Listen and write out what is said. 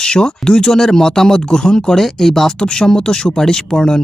দুইজনের মতামত গ্রহণ করে এই বাস্তবসম্মত সুপারিশ প্রণয়ন।